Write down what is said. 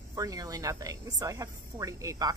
for nearly nothing. So I had 48 boxes.